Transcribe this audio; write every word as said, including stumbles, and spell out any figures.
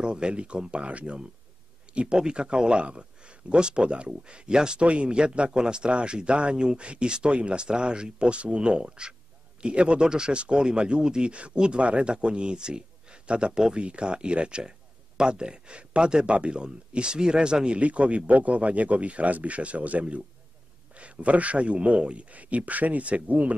Velikom pažnjom. I povika kao lav: Gospodaru, ja stojim jednako na straži danju i stojim na straži posvu noć. I evo dođoše s kolima ljudi u dva reda konjici. Tada povika i reče: Pade, pade Babilon i svi rezani likovi bogova njegovih razbiše se o zemlju. Vršaju moj i pšenice gumna.